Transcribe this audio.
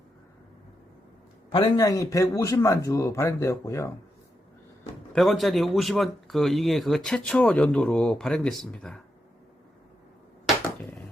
발행량이 150만 주 발행되었고요. 100원짜리 50원 이게 그 최초 연도로 발행됐습니다. 예.